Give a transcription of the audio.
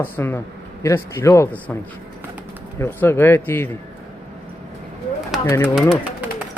Aslında biraz kilo aldı sanki. Yoksa gayet iyiydi. Yani onu.